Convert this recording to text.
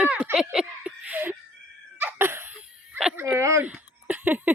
Ano yan?